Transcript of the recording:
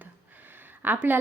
आपल्याला.